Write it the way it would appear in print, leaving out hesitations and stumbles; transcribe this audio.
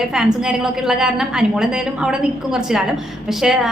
ഫാൻസും കാര്യങ്ങളൊക്കെ ഉള്ള കാരണം അനുമോൾ എന്തായാലും അവിടെ നിൽക്കും കുറച്ച് കാലം. പക്ഷേ